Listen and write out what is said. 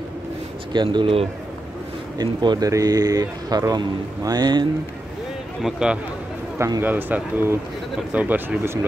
Sekian dulu info dari Haramain Mekah tanggal 1 Oktober 1900.